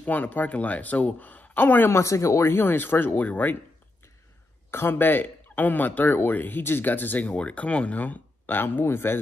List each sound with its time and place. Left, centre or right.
0.0 s speech: left
1.9 s speech: left
2.6 s speech: left
3.2 s speech: left
4.6 s speech: left
8.5 s speech: left